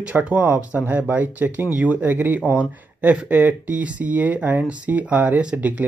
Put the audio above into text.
छठवां option है by checking you agree on FATCA and CRS।